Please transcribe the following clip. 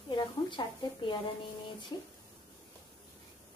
এরকম চারটে পেয়ারা নিয়ে নিয়েছি।